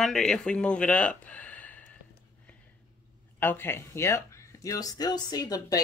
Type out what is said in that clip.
Wonder if we move it up. Okay, yep. You'll still see the base.